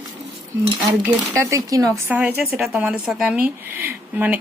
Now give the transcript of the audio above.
আর গেটটাতে কি নকশা হয়েছে সেটা তোমাদের সাথে আমি মানে।